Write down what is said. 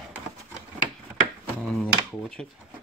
Он не хочет.